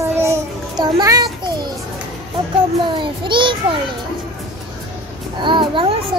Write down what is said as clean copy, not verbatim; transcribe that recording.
De tomate o como de frijoles. Oh, vamos a